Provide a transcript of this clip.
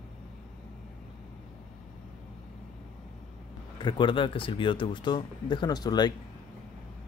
Recuerda que si el video te gustó, déjanos tu like.